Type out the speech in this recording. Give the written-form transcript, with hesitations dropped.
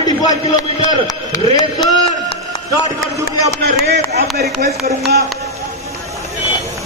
25 kilometre racer start कर चुके हैं अपना रेस। अब मैं रिक्वेस्ट करूंगा।